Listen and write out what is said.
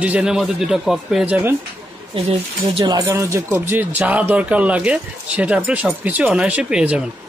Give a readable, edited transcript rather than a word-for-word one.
ডিজাইনের মধ্যে দুটো কক পেয়ে যাবেন। এই যে লাগানোর যে কবজি যা দরকার লাগে সেটা আপনি সব কিছু অনায়াসে পেয়ে যাবেন।